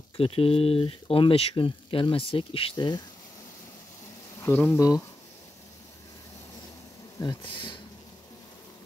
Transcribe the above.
Kötü. 15 gün gelmezsek işte durum bu. Evet.